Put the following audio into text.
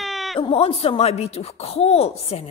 The monster might be too cold, Santa.